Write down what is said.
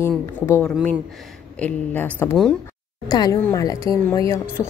كبار من الصابون، حط عليهم معلقتين مية سخنة.